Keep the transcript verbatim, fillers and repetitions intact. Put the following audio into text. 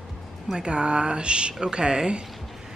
Oh my gosh, okay.